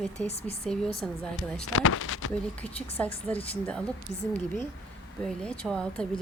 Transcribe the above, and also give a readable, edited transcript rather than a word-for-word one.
Ve tesbih seviyorsanız arkadaşlar, böyle küçük saksılar içinde alıp bizim gibi böyle çoğaltabilirsiniz.